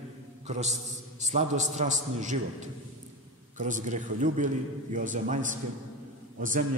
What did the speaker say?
Kroz sladostrasni život, kroz greholjubili i ozemaljske, ozemljene.